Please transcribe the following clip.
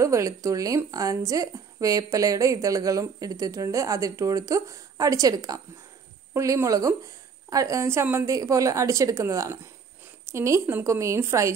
വെളുത്തുള്ളിയും 5 വേപ്പിലയുടെ ഇതളുകളും എടുത്തിട്ടുണ്ട്. അതിട്ട് കൊടുത്തു അടിച്ചെടുക്കാം. ഉള്ളി മുളകും ചമ്മന്തി പോലെ അടിച്ചെടുക്കുന്നതാണ്. ഇനി നമുക്ക് മീൻ ഫ്രൈ.